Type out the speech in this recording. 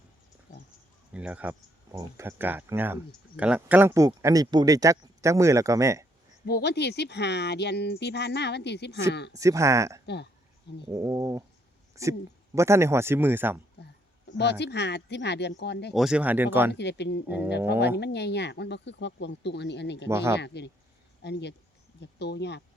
จ้ะ นี่แหละครับโอ้ผักกาดงามกำลังปลูก อันนี้ปลูกได้จักมื้อแล้วก็แม่ ปลูกวันที่15เดือนที่ผ่านมาวันที่15 15 จ้ะอันนี้ โอ้10บ่ทันได้ฮอด10มื้อซ้ำ บ่15 15เดือนก่อนเด้ โอ้15เดือนก่อน เพราะว่ามันสิได้เป็นนั่นแหละเพราะว่านี่มันใหญ่ยากมันบ่คือผักกวางตุ้งอันนี้อยาก บ่ครับ ใหญ่ยากอยู่นี่อันนี้อยากโตยาก